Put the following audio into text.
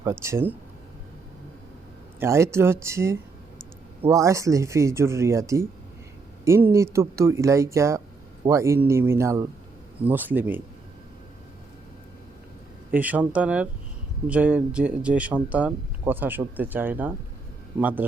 পাচ্ছেন। আয়াতটি হচ্ছে ওয়া আসলিহি ফি জুররিয়াতি ইন্নি তুবতু ইলাইকা ওয়া ইন্নি মিনাল মুসলিমিন। এই সন্তানের যে সন্তান কথা শুনতে চায় না, মাদ্রাসা।